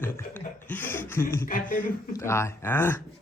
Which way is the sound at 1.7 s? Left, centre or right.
Left.